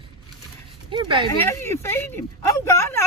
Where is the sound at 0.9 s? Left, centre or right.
Centre.